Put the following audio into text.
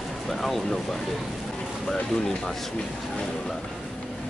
But I don't know about that. But I do need my sweets. I ain't gonna lie.